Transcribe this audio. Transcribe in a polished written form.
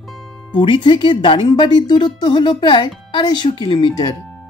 পুরী থেকে দারিংবাড়ির দূরত্ব হলো প্রায় 250 কিলোমিটার।